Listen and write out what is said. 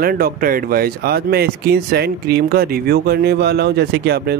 Doctor advice. आज मैं skin shine cream का रिव्यू करने वाला हूं। जैसे कि आपने